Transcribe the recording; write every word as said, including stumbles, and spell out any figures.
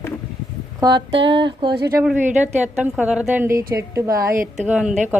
కొత్త కోసేటప్పుడు వీడియో తీస్తాం కుదరదండి, చెట్టు బాగా ఎత్తుగా ఉంది.